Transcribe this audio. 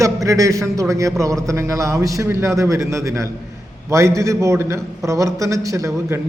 upgradation തുടങ്ങിയ പ്രവർത്തനങ്ങൾ ആവശ്യമില്ലാതെ വരുന്നതിനാൽ വൈദ്യുതി ബോർഡിന് പ്രവർത്തന ചെലവ്